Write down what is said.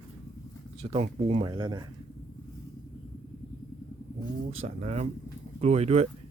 จะต้องปูใหม่แล้วนะ โอ้สระน้ำกล้วยด้วย